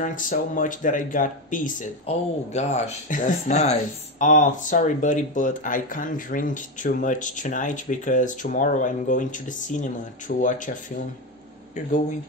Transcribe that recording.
Drank so much that I got pissed. Oh gosh, that's nice. Oh, sorry, buddy, but I can't drink too much tonight because tomorrow I'm going to the cinema to watch a film. You're going?